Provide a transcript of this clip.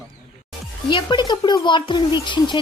ఎప్పటికప్పుడు వార్తలను వీక్షించే.